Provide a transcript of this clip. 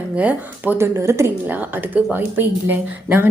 போதும் நிறுத்துறீங்களா? அதுக்கு வாய்ப்பே இல்லை. நான்.